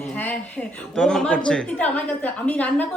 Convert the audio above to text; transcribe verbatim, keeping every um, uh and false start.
হ্যাঁ, ও আমার টলমল করছে। ভক্তিটা আমার কাছে, আমি রান্না।